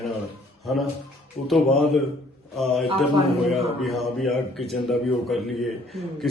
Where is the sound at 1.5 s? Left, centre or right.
Centre.